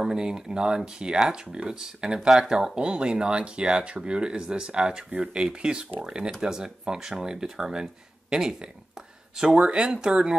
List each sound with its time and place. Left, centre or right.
0.0 s speech: centre
9.8 s speech: centre